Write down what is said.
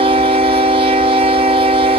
(no speech)